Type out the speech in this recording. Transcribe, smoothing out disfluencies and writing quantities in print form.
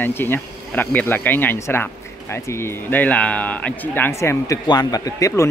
Anh chị nhé. Đặc biệt là cái ngành xe đạp. Đấy, thì đây là anh chị đang xem trực quan và trực tiếp luôn.